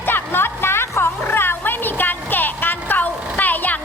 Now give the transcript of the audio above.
จากน็อตนะของเราไม่มีการแกะการเกาแต่อย่าง